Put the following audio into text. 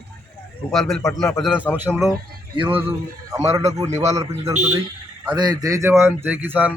భూపాలపల్లి పట్టణ ప్రజల సమక్షంలో ఈరోజు అమరులకు నివాళులర్పించడం జరుగుతుంది. అదే జై జవాన్ జై కిసాన్.